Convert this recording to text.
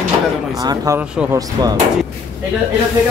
লাগানো হয়েছে। 1800 horse power. এটা থেকে।